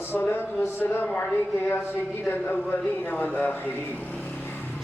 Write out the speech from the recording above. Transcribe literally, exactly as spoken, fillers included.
Salatu vesselamu aleyke ya seyyidel evveline vel ahirin.